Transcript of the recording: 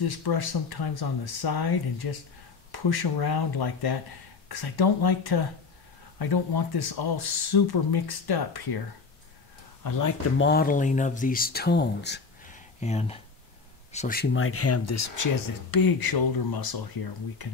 This brush sometimes on the side and just push around like that, because I don't want this all super mixed up here. I like the modeling of these tones. And so she might have this, she has this big shoulder muscle here. We can